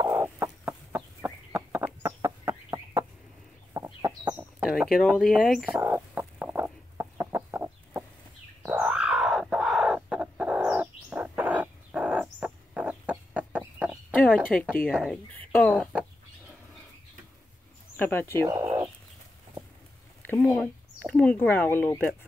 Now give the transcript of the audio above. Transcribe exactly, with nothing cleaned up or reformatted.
Did I get all the eggs? Did I take the eggs? Oh. How about you? Come on. Come on, growl a little bit.